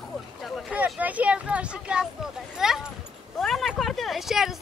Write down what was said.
خورد و شیرزاد شکست داده. خب؟ باور نکرده.